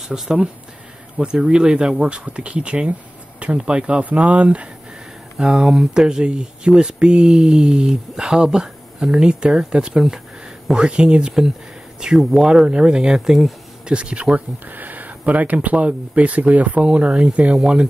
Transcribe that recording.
System with a relay that works with the keychain. Turns the bike off and on. There's a USB hub underneath there that's been working. It's been through water and everything. That thing just keeps working. But I can plug basically a phone or anything I want.